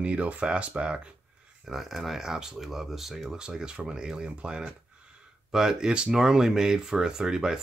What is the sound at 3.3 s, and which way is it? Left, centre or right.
Speech, centre.